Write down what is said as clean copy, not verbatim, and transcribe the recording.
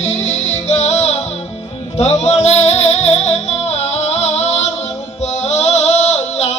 તમળે. રૂપ.